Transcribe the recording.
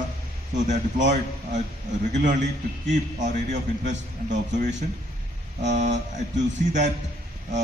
So they are deployed regularly to keep our area of interest under observation, to see that.